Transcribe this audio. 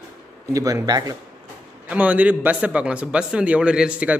இங்கே பாருங்கள், பேக்கில் நம்ம வந்துட்டு பஸ்ஸை பார்க்கலாம். ஸோ பஸ் வந்து எவ்வளோ ரியலிஸ்டிக்காக.